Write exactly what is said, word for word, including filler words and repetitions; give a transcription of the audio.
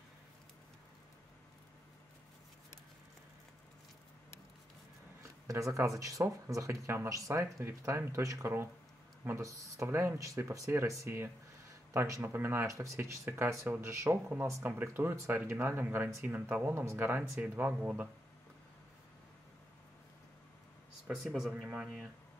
Для заказа часов заходите на наш сайт виптайм точка ру. Мы доставляем часы по всей России. Также напоминаю, что все часы Casio G-Shock у нас комплектуются оригинальным гарантийным талоном с гарантией два года. Спасибо за внимание.